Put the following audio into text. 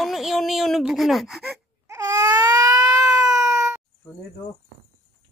इयावनो इयावनो बुगोन आं।